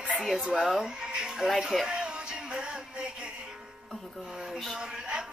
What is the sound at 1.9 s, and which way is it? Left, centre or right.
Music, right.